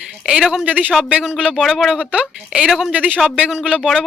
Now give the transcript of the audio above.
এইরকম যদি সব বেগুনগুলো বড় বড় হতো, এইরকম যদি সব বেগুনগুলো বড়।